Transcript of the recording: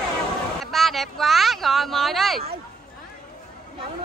Ba đẹp quá, rồi mời đi.